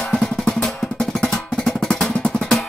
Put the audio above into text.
(no speech)